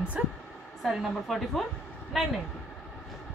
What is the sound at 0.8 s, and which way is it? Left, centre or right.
A woman's voice, centre.